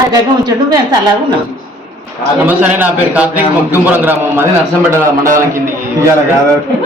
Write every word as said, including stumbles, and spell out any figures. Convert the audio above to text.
దగ్గర ఉంచండు, మేము చల్లగా ఉన్నాం. నమస్తే, నా పేరు కార్తీక్, మగ్దుంపురం గ్రామం మాది, నర్సంపేట మండలం కిందికి.